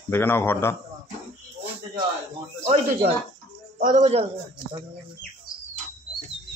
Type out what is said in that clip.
দেখে নাও ঘরটা। ওই তো জল, ওই দেখো জল।